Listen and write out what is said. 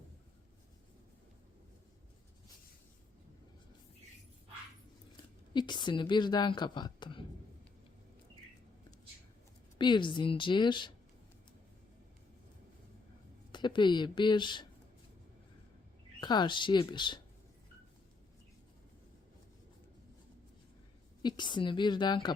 İkisini birden kapattım. Bir zincir, tepeye bir, karşıya bir. İkisini birden kapattım.